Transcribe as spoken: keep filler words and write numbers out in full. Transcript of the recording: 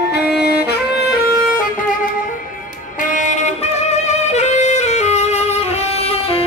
(no speech)